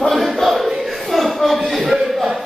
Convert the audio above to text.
Amen.